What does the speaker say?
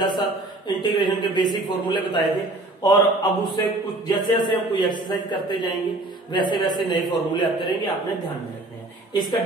Integration के basic फॉर्मूले बताए थे और अब उससे कुछ जैसे जैसे हम कोई एक्सरसाइज करते जाएंगे वैसे वैसे नए फॉर्मूले आते रहेंगे, आपने ध्यान में रखने हैं। इसका।